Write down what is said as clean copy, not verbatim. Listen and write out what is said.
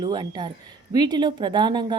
అంటారు. వీటిలో ప్రధానంగా.